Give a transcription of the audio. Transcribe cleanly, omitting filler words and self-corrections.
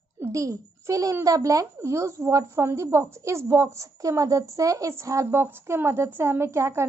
D, fill in the blank, use word from the box. इस box के मदद से, इस हेल्प बॉक्स के मदद से हमें क्या करना।